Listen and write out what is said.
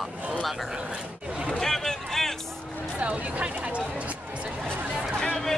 Lover. Kevin S. So you kind of had to do some research. Kevin.